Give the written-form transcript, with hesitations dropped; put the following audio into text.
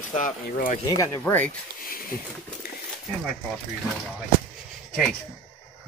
Stop and you realize you ain't got no brakes. And my foster little guy. Chase.